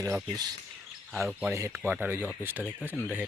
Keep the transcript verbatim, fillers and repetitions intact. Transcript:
Office, আর উপরে headquarter, ওই যে অফিসটা দেখতে পাচ্ছেন, ওটা।